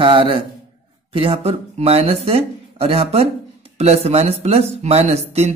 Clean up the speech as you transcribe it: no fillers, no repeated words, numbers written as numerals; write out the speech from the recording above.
18, फिर यहाँ पर माइनस है और यहाँ पर plus, minus plus minus, 3।